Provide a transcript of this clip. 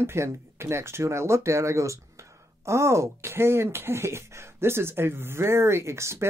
Pin connects to, and I looked at it, I goes, oh, K&K. This is a very expensive.